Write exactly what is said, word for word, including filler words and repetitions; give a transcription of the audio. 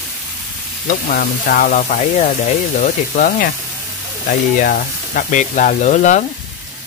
Lúc mà mình xào là phải để lửa thiệt lớn nha, tại vì đặc biệt là lửa lớn.